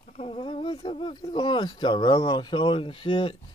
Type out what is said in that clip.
I was like, what the fuck is going on? Start rubbing my shoulders and shit.